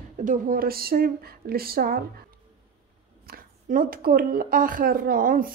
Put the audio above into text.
ظهور الشيب للشعر. نذكر آخر عنصر.